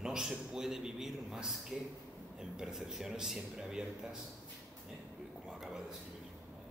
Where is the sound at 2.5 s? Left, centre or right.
Centre.